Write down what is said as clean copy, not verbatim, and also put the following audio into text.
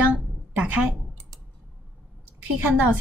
打开，可以看到。